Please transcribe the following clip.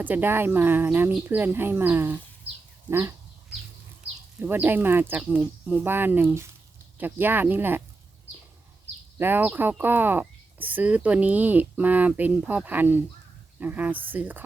จะได้มานะ มีเพื่อนให้มานะ หรือว่าได้มาจากหมู่บ้านหนึ่ง จากญาตินี่แหละ แล้วเขาก็ซื้อตัวนี้มาเป็นพ่อพันธุ์นะคะ ซื้อเขา